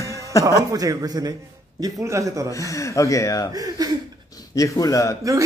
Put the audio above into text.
हम पूछेगा क्वेश्चन है। ये फूल कहाँ से तोड़ा था? Okay, ये फूल,